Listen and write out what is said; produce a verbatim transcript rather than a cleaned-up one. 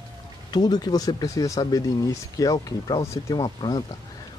Tudo que você precisa saber de início, que é o que? Para você ter uma planta